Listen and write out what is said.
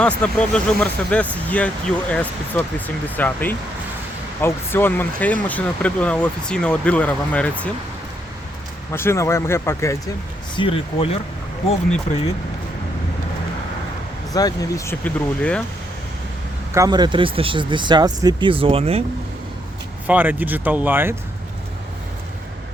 У нас на продажу Mercedes EQS 580. Аукціон Манхейм, машина придбана у офіційного дилера в Америці. Машина в AMG пакеті, сірий колір, повний привід. Задня вісь, що підрулює. Камери 360, сліпі зони, фари Digital Light.